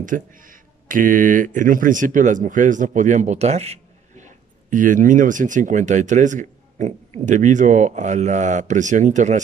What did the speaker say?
Que en un principio las mujeres no podían votar y en 1953, debido a la presión internacional,